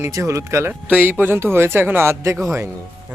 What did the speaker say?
নিচে হলুদ কালার। তো এই পর্যন্ত হয়েছে, এখনো অর্ধেকও হয়নি।